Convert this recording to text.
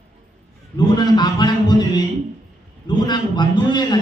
నువ్వు నన్ను కాపాడకపోతే నువ్వు నాకు బంధువువే కదా.